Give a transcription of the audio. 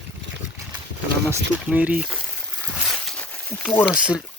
На наступний рік. Поросль.